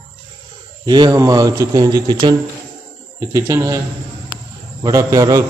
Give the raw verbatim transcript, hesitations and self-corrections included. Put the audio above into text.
ये हम आ चुके हैं जी किचन। ये किचन है, बड़ा प्यारा।